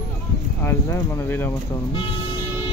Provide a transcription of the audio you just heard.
Azizlar, mana velomotorimiz.